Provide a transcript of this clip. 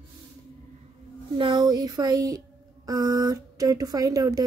Now if I try to find out the